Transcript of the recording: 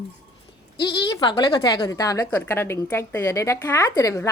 อีฝากกดไลค์กดแชร์กดติดตามและกดกระดิ่งแจ้งเตือนด้วยนะคะ จะได้ไม่พลาด